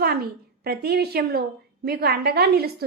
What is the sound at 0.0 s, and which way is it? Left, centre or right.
A woman's voice, right.